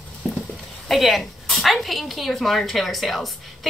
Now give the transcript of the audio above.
Again, I'm Peyton Kiehne with Modern Trailer Sales.